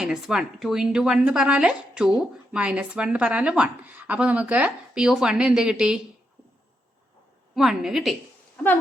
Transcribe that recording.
-1. 2 into 1 എന്ന് പറഞ്ഞാൽ 2, -1 എന്ന് പറഞ്ഞാൽ 1. അപ്പോൾ നമുക്ക് P of 1 എന്ത് കിട്ടി? 1 കിട്ടി. അപ്പോൾ.